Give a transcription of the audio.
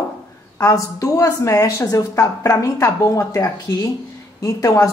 As duas mechas, pra mim tá bom até aqui. Então, as